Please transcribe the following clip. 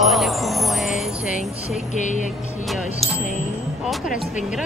Olha como é, gente. Cheguei aqui, ó, Shein. Ó, parece bem grande.